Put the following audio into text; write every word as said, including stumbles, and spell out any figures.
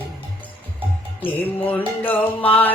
নিমুণ্ড।